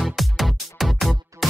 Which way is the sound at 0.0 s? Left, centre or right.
Centre.